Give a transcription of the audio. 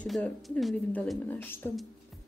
Da vidim da li ima nešto.